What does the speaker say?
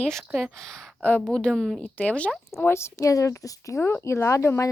Трішки будемо йти вже. Ось, я зараз тут стою, і Лада у мене.